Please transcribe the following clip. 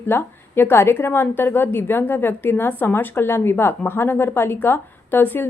या कार्यक्रमाअंतर्गत दिव्यांग व्यक्तींना समाज कल्याण विभाग, महानगरपालिका, तहसील.